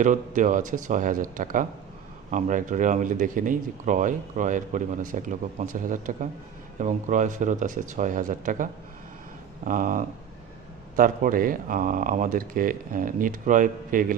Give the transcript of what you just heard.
ফেরত দেওয়া আছে 6,000 টাকা। আমরা একটু রেওয়ামিলে দেখে নিই যে ক্রয়ের পরিমাণ আছে 1,50,000 টাকা এবং ক্রয় ফেরত আছে 6,000 টাকা। তারপরে আমাদেরকে নিট ক্রয় পেয়ে গেলাম।